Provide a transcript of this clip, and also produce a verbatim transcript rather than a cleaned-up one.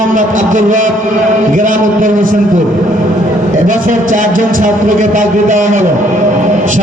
মোহাম্মদ আব্দুর রব, গ্রাম উত্তর হোসেনপুর। এবছর চারজন ছাত্রকে পাগড়ি দেওয়া হলো।